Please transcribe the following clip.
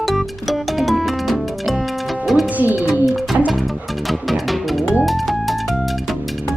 아이고, 옳지. 앉아. 그게 아니고.